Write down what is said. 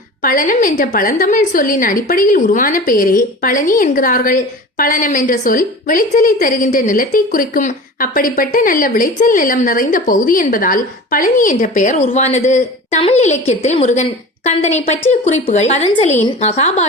பழனம் என்ற பழந்தமிழ் சொல்லின் அடிப்படையில் உருவான பெயரே பழனி என்கிறார்கள். பழனம் என்ற சொல் விளைச்சலை தருகின்ற நிலத்தை குறிக்கும். அப்படிப்பட்ட நல்ல விளைச்சல் நிலம் நிறைந்த பகுதி என்பதால் பழனி என்ற பெயர் உருவானது. தமிழ் இலக்கியத்தில் முருகன் கந்தனை பற்றிய குறிப்புகள் பதஞ்சலியின் மகாபாஷ்யம்.